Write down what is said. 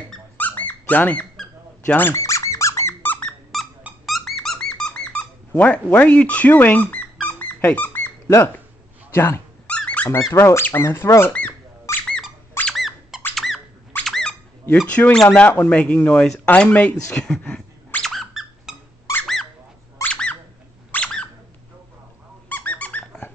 Johnny. Johnny. Why are you chewing? Hey, look. Johnny. I'm going to throw it. I'm going to throw it. You're chewing on that one making noise. I make...